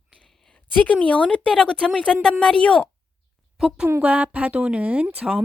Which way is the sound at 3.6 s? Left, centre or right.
Centre.